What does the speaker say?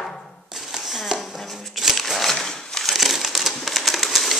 And then we've just got